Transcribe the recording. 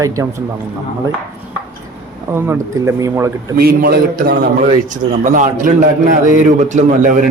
Items ഉണ്ടാകും. നമ്മൾ അതൊന്നും എടുത്തില്ല. മീൻ മുളകിട്ട്. മീൻ മുളക് ഇട്ടതാണ് നമ്മൾ കഴിച്ചത്. നമ്മുടെ നാട്ടിലുണ്ടാക്കുന്ന അതേ രൂപത്തിലൊന്നും അല്ല അവർ.